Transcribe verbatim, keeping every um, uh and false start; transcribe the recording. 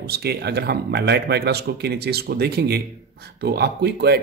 उसके अगर हम लाइट माइक्रोस्कोप के नीचे इसको देखेंगे तो आपको।